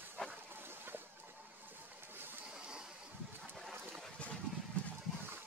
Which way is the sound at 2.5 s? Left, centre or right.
Centre.